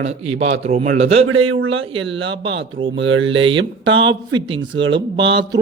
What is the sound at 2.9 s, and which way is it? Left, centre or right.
Speech, right.